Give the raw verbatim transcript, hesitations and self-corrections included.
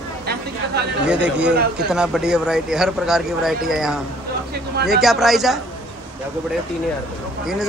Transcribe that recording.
ये देखिए कितना बढ़िया वैरायटी, हर प्रकार की वैरायटी है यहाँ। ये क्या प्राइस है? आपको पड़ेगा तीन हज़ार रुपये। तीन।